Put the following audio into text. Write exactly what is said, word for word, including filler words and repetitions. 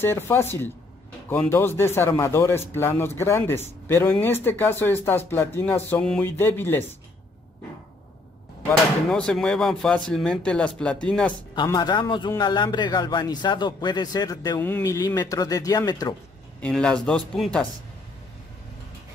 Ser fácil con dos desarmadores planos grandes, pero en este caso estas platinas son muy débiles. Para que no se muevan fácilmente las platinas, amarramos un alambre galvanizado, puede ser de un milímetro de diámetro, en las dos puntas.